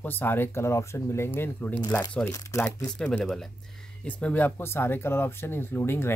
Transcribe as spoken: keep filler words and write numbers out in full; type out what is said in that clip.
सारे colour option मिलेंगे including black, sorry black भी इसमें अवेलेबल है। इसमें भी आपको सारे colour option including red.